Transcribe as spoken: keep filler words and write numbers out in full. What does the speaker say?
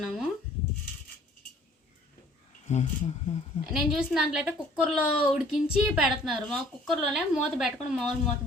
నేను చూసిన దాంట్లో అయితే కుక్కర్లో ఉడికించి పెడుతున్నారు. మా కుక్కర్లోనే మూత పెట్టకుండా మామూలు మూత.